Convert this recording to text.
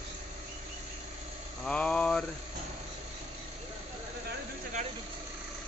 और।